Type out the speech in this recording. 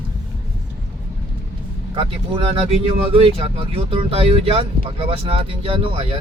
Katipunan Avenue, mga gawiks, at mag U-turn tayo dyan. Paglabas natin dyan, no, ayan.